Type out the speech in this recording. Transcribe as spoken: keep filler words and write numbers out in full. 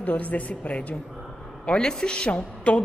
Desse prédio. Olha esse chão todo.